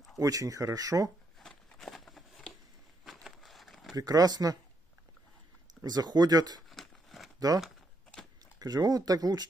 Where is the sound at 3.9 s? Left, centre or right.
Right.